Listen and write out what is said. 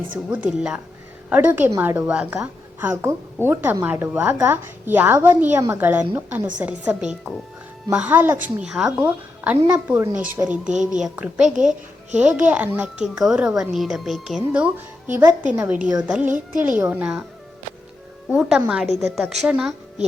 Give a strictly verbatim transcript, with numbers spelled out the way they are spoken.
ಸುವುದಿಲ್ಲ. ಅಡುಗೆ ಮಾಡುವಾಗ ಹಾಗೂ ಊಟ ಮಾಡುವಾಗ ಯಾವ ನಿಯಮಗಳನ್ನು ಅನುಸರಿಸಬೇಕು? ಮಹಾಲಕ್ಷ್ಮಿ ಹಾಗೂ ಅನ್ನಪೂರ್ಣೇಶ್ವರಿ ದೇವಿಯ ಕೃಪೆಗೆ ಹೇಗೆ ಅನ್ನಕ್ಕೆ ಗೌರವ ನೀಡಬೇಕೆಂದು ಇವತ್ತಿನ ವಿಡಿಯೋದಲ್ಲಿ ತಿಳಿಯೋಣ. ಊಟ ಮಾಡಿದ ತಕ್ಷಣ.